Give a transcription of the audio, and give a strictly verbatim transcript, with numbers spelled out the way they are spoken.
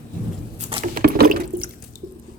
(no speech)